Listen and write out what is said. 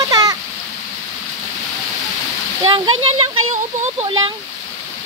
Bata. Yan, ganyan lang kayo, upo-upo lang.